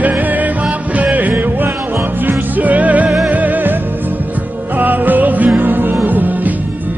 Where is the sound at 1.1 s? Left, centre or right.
Right.